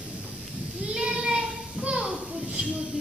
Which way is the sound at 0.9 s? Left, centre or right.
Centre.